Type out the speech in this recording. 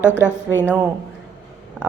Autograph வேணும்.